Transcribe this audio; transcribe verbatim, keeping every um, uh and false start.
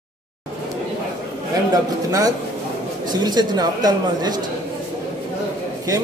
I am Doctor Trinath, civil surgeon ophthalmologist. Came.